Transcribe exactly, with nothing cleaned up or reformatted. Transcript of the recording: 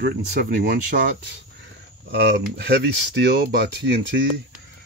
Grit seventy-one shot, um, heavy steel by T N T.